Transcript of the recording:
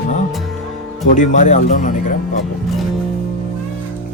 பொடி மாதிரி அள்ளணும்னு நினைக்கிறேன். பார்ப்போம்.